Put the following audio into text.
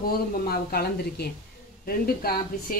கோதுமை மாவு கலந்துருக்கேன். ரெண்டு அப்படி.